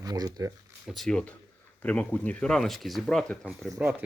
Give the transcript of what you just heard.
Можете оці от прямокутні фіраночки зібрати, там прибрати.